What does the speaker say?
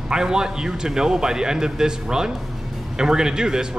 I want you to know by the end of this run, and we're gonna do this,